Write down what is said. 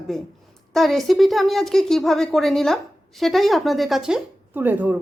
তার রেসিপিটা আমি আজকে কিভাবে করে নিলাম সেটাই আপনাদের কাছে তুলে ধরব।